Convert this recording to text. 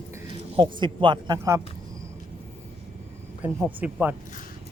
60 วัตต์นะครับ เป็น 60 วัตต์